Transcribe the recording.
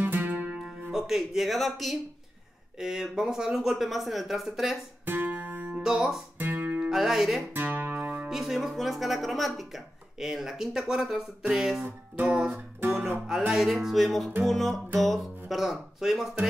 Ok, llegado aquí, vamos a darle un golpe más en el traste 3, 2, al aire, y subimos con una escala cromática. En la quinta cuerda, traste 3, 2, 1, al aire, subimos 1, 2, perdón, subimos 3.